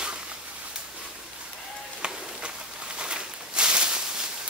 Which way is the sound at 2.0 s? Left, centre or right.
Right.